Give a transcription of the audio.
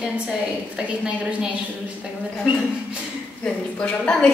Więcej w takich najgroźniejszych, że się tak wyrażę. Najmniej pożądanych.